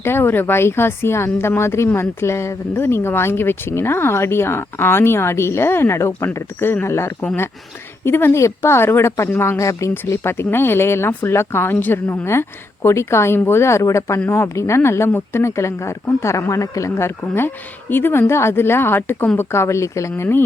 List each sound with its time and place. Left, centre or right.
0.0 s speech: left
9.6 s speech: left
10.1 s speech: left
12.2 s speech: left
16.5 s speech: left
17.3 s speech: left
19.4 s speech: left